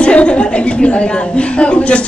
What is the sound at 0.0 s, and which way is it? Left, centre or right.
A woman's voice, left.